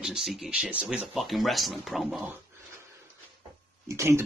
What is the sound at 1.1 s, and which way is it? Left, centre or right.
Speech, centre.